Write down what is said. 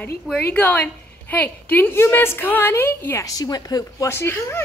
Where are you going? Hey, didn't you miss Connie? Yeah, she went poop. Well, she.